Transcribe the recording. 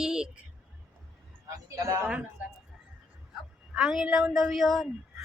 Hangin ka lang. Angin lang daw yon.